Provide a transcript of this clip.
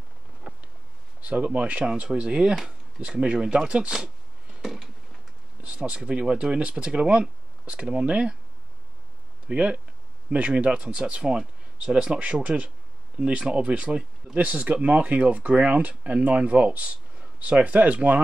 So I've got my Shannon tweezer here. This can measure inductance. It's a nice convenient way of doing this particular one. Let's get them on there. There we go. Measuring inductance, that's fine. So that's not shorted, at least not obviously. This has got marking of ground and 9 volts. So if that is 1